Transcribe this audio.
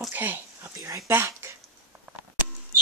Okay, I'll be right back.